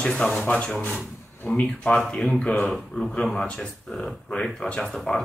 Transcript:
Acesta vom face un mic party, încă lucrăm la acest proiect, la această parte.